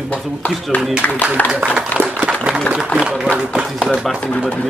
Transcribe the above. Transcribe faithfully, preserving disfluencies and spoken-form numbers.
वर्ष उत्कृष्ट हुने व्यक्तिगत तर्फबाट पच्चिस हजार वार्षिक रूपमा दिने।